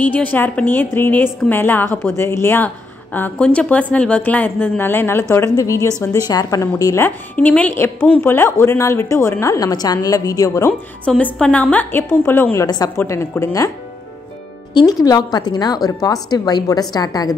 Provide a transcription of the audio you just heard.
Video share பண்ணியே 3 டேஸ்க்கு மேலே ஆக போகுது இல்லையா? கொஞ்சம் பர்சனல் ஒர்க்லாம் இருந்ததுனால என்னால் தொடர்ந்து வீடியோஸ் வந்து ஷேர் பண்ண முடியல. இனிமேல் எப்பவும் போல் ஒரு நாள் விட்டு ஒரு நாள் நம்ம சேனலில் வீடியோ வரும். ஸோ மிஸ் பண்ணாமல் எப்பவும் போல் உங்களோட சப்போர்ட் எனக்கு கொடுங்க. இன்றைக்கி vlog பார்த்தீங்கன்னா ஒரு பாசிட்டிவ் வைபோட ஸ்டார்ட் ஆகுது.